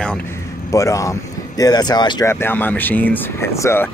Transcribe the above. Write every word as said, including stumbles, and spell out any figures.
But um, yeah, that's how I strap down my machines. It's uh,